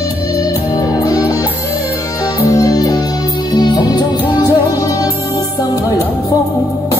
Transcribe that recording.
风中风中，心里冷风。